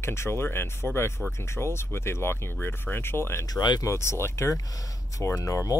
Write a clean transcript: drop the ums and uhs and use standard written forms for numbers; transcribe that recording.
Controller and 4x4 controls with a locking rear differential and drive mode selector for normal.